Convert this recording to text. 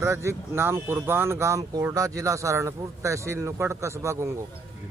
जी नाम कुर्बान, गांव कोरडा, जिला सहारनपुर, तहसील नुक्कड़, कस्बा गुंगो।